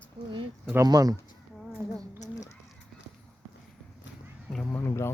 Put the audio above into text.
રમવાનું ગ્રાઉન્ડ.